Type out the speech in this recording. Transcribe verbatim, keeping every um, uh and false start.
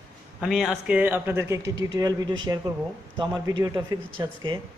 আমি আজকে আপনাদেরকে একটি tutorial video share করব। তো আমার ভিডিও টপিক হচ্ছে আজকে।